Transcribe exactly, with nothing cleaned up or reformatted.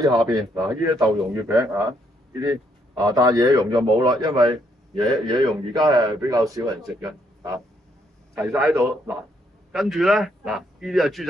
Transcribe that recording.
下邊嗱，呢啲豆蓉月餅啊，呢啲啊，但係椰蓉就冇啦，因為椰椰蓉而家係比較少人食嘅啊，齊晒喺度嗱，跟住咧嗱，呢啲係豬仔。